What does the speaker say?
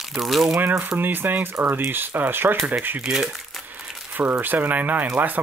The real winner from these things are these structure decks you get for $7.99. Last time